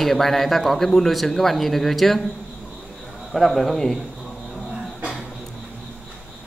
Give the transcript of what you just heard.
Thì ở bài này ta có cái bun đối xứng, các bạn nhìn được rồi chứ? Có đọc được không nhỉ?